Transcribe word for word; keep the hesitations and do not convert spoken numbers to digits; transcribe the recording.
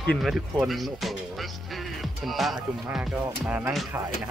กินไหมทุกคน โอ้โห คุณป้าอาจุมมาก็มานั่งขายนะฮะ